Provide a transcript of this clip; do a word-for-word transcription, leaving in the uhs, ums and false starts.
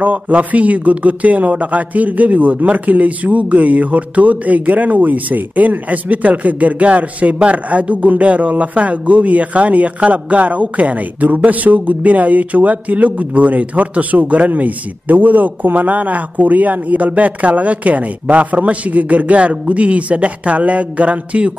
Lafihii godgoteen oo dhaqaatiir gebigood markii la isugu geeyey hortood ay garan weysay in cisbitalka Gargaar shaybaar aad u gundheer oo lafaha goobiya qaaniya qalab gaara u keenay durba soo gudbinayo jawaabtii la gudbooneyd. Horta sow garan maysid? Dawada kumanaan ah Kuuriyaan iyo galbeedka laga keenay baa farmashiga Gargaar gudihiisa dhex taalee garantii.